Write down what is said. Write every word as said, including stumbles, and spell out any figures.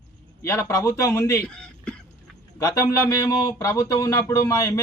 ఇవాళ ప్రభుత్వం ఉంది. గతంలో మేము ప్రభుత్వం ఉన్నప్పుడు మా ఎమ్మెల్యే.